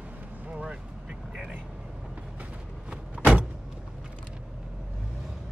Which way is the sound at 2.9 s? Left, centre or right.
Right.